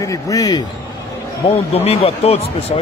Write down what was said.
Birigui. Bom domingo a todos, pessoal.